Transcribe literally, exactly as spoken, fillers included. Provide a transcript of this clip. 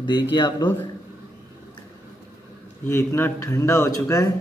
देखिए आप लोग, ये इतना ठंडा हो चुका है।